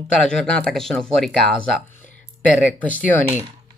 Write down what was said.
Tutta la giornata che sono fuori casa per questioni.